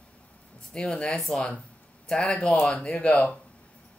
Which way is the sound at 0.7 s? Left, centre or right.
Left.